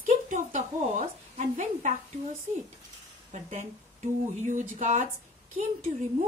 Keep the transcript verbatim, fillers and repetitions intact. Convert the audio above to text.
Skipped off the horse and went back to her seat. But then two huge guards came to remove.